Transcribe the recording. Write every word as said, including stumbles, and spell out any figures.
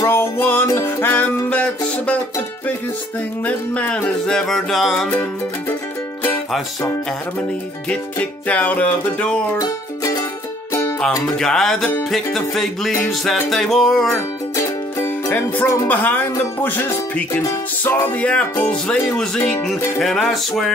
One, and that's about the biggest thing that man has ever done. I saw Adam and Eve get kicked out of the door. I'm the guy that picked the fig leaves that they wore. And from behind the bushes peeking, saw the apples they was eating, and I swear.